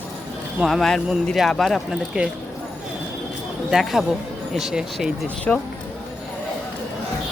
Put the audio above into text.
মহামায়ার মন্দিরে আবার আপনাদেরকে দেখাবো এসে সেই দৃশ্য।